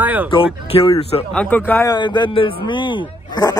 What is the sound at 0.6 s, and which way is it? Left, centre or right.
Speech, centre.